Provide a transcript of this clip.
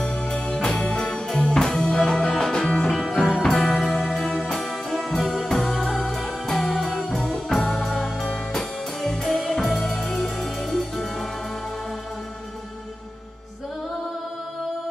Thuyền ngày xưa cánh diều tan cuộc tình ta chết theo thu tàn, về về đây xin tròn dấu.